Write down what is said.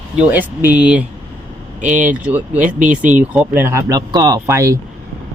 USB A USB C ครบเลยนะครับ แล้วก็ไฟ